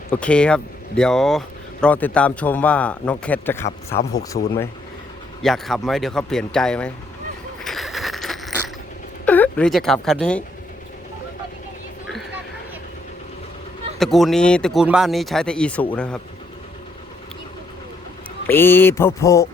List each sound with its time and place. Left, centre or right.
0.1 s speech: centre
4.4 s speech: left
5.4 s speech: centre
7.6 s a sound: centre
9.2 s speech: centre
14.0 s speech: centre
18.4 s a sound: centre